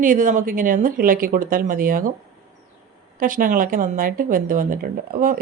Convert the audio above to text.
ഇനി ഇത് നമുക്കിങ്ങനെ ഒന്ന് ഇളക്കി കൊടുത്താൽ മതിയാകും. കഷ്ണങ്ങളൊക്കെ നന്നായിട്ട് വെന്ത് വന്നിട്ടുണ്ട്. അപ്പോൾ